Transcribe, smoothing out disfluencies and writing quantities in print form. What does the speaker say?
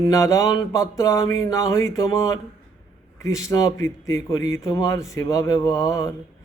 কন্যাদান পাত্র আমি না হই তোমার, কৃষ্ণ প্রীতি করি তোমার সেবা ব্যবহার।